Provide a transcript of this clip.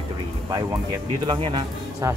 3. Buy one get. Dito lang yan ha, sa